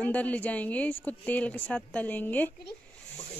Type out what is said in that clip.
अंदर ले जाएंगे, इसको तेल के साथ तलेंगे।